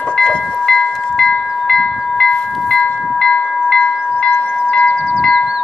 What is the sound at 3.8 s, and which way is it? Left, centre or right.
Wind chime, left.